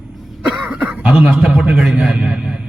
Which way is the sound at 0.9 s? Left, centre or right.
Right.